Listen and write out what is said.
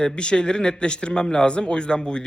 Bir şeyleri netleştirmem lazım. O yüzden bu videoyu